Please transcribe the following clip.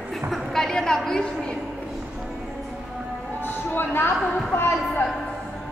Колено выжми. Еще на полупальцах.